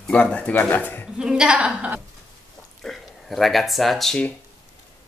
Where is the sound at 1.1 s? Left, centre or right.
Centre.